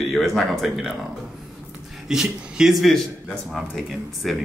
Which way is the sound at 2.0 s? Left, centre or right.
Centre.